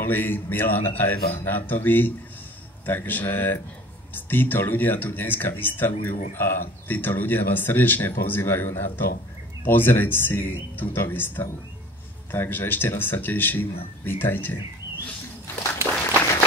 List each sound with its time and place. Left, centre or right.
0.0 s speech: left